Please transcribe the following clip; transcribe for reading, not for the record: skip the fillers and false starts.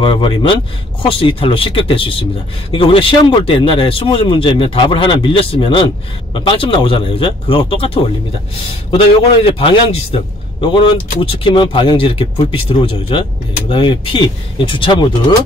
버리면 코스 이탈로 실격될 수 있습니다. 그러니까 우리가 시험 볼 때 옛날에 20문제면 답을 하나 밀렸으면은 빵점 나오잖아요. 그죠? 그거하고 똑같은 원리입니다. 그 다음에 요거는 이제 방향지시등. 요거는 우측 키면 방향지 이렇게 불빛이 들어오죠. 그죠? 예, 그 다음에 P, 주차 모드.